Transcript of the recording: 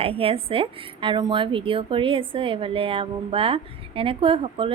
চাইহে আছে আৰু মই ভিডিঅ' কৰি আছোঁ। এইফালে মুম্বা, এনেকৈ সকলোৱে।